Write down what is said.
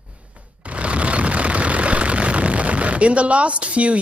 In the last few